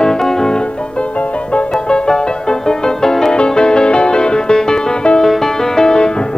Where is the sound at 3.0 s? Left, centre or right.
Centre.